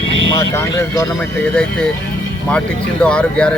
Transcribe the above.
మా కాంగ్రెస్ గవర్నమెంట్ ఏదైతే మాట ఇచ్చిందో 6 గ్యారెంటీ.